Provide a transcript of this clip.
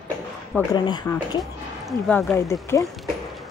ಒಗ್ಗರಣೆ ಹಾಕಿ ಇವಾಗ ಇದಕ್ಕೆ.